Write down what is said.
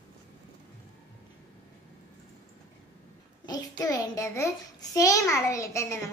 Next വേണ്ടത് same അളവിൽ തന്നെ.